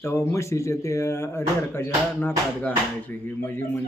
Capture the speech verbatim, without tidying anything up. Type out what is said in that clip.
तेव्हा म्हशीच्या त्या रेडकाच्या नाकात घालायचं हे म्हणजे.